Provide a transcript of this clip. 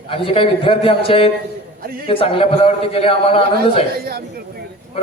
आणि जे काही विद्यार्थी आमचे आहेत ते चांगल्या पदावरती गेले, आम्हाला आनंदच आहे.